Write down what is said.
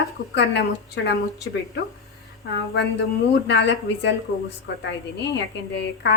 ಕುಕ್ಕರ್ನ ಮುಚ್ಚಳ ಮುಚ್ಚಿಬಿಟ್ಟು ಒಂದು 3-4 ವಿಸಲ್ ಕೂಗಿಸ್ಕೊತಾ ಇದ್ದೀನಿ. ಯಾಕೆಂದರೆ.